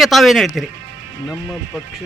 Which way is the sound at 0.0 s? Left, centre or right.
Centre.